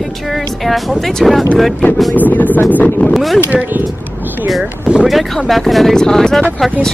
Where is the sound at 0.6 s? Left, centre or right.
Centre.